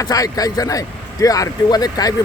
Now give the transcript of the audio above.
असं ऐकायचं नाही. ते RTOवाले काय बी.